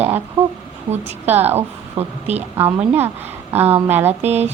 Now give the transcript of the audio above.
দেখো ফুচকা, ও সত্যি আমি না মেলাতে।